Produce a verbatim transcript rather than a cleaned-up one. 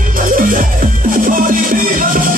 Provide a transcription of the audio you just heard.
(no speech)